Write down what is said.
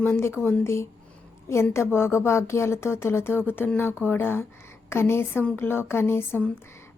మందికి ఉంది? ఎంత భోగభాగ్యాలతో తులతూగుతున్నా కూడా కనీసంలో కనీసం.